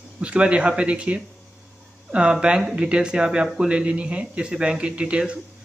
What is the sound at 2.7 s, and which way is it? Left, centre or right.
Speech, centre.